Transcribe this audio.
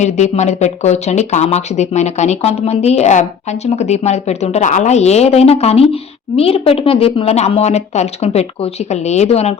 మీరు దీపం అనేది పెట్టుకోవచ్చు అండి. కామాక్షి దీపం అయినా కానీ, కొంతమంది పంచముఖ దీపం అనేది పెడుతుంటారు. అలా ఏదైనా కానీ మీరు పెట్టుకునే దీపంలోనే అమ్మవారిని తలుచుకుని పెట్టుకోవచ్చు. ఇక లేదు అని.